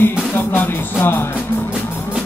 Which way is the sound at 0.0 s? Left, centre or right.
Left.